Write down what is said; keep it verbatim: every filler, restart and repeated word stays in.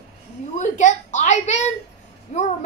You again, Ivan? You're